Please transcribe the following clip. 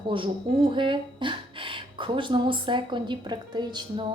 Хожу уги кожному секунді практично.